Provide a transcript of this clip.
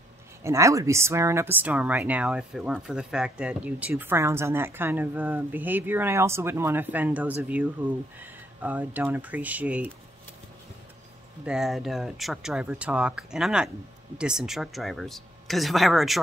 And I would be swearing up a storm right now if it weren't for the fact that YouTube frowns on that kind of behavior. And I also wouldn't want to offend those of you who don't appreciate bad truck driver talk. And I'm not dissing truck drivers, because if I were a truck